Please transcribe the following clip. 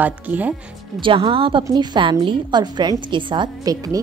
की है, जहां आप अपनी फैमिली और फ्रेंड्स के साथ पिकनिक।